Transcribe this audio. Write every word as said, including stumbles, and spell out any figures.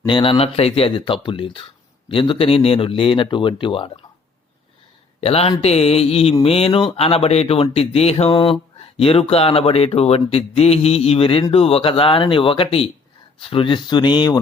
నేను అన్నట్లయితే అది తప్పు లేదు. ఎందుకని నేను లేనటువంటి వాడను. ఎలా అంటే ఈ మేను అనబడేటువంటి దేహం, ఎరుక అనబడేటువంటి దేహి, ఇవి రెండు ఒకదానిని ఒకటి స్పృజిస్తూనే.